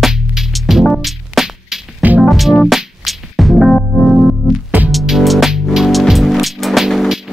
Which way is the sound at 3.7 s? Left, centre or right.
Centre.